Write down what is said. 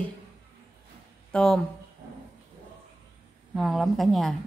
Tôm ngon lắm cả nhà.